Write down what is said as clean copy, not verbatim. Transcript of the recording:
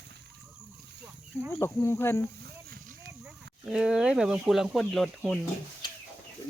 โอ้ยบักฮุงเพิ่น เอ้ยแบบบางผู้ลังคนลดหุ่น